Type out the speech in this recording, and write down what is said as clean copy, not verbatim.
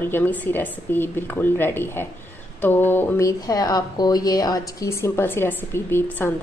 Yummy सी recipe बिल्कुल ready है। तो उम्मीद है आपको ये आज की सिंपल सी रेसिपी भी पसंद।